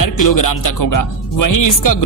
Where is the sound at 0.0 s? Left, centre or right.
Left.